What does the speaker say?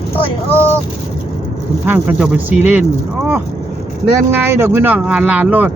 ต้นโอ๊ก หนทางเขาเจ้าเป็นสี่เลน โอ้ แล่นง่ายดอกพี่น้อง อาดลาดโลด